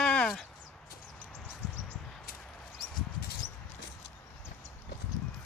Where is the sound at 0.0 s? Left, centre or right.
Centre.